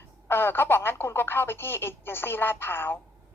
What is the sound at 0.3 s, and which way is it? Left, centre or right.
A woman's voice, left.